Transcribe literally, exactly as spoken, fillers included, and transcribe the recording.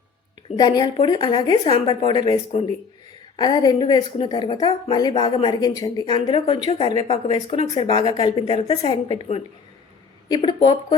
ధనియాల పొడి అలాగే సాంబార్ పౌడర్ వేసుకోండి. అలా రెండు వేసుకున్న తర్వాత మళ్ళీ బాగా మరిగించండి. అందులో కొంచెం కరివేపాకు వేసుకొని ఒకసారి బాగా కలిపిన తర్వాత సైడ్ పెట్టుకోండి. ఇప్పుడు పోపు.